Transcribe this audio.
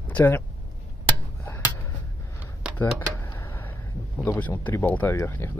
Тянем. Так. Ну, допустим, три болта верхних.